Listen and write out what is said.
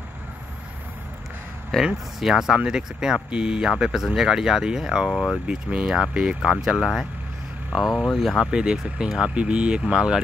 Friends यहाँ सामने देख सकते हैं आपकी यहाँ पे पैसेंजर गाड़ी जा रही है और बीच में यहाँ पे काम चल रहा है। और यहाँ पे देख सकते हैं यहाँ पे भी एक मालगाड़ी।